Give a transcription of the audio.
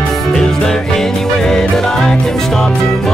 Is there any way that I can stop tomorrow?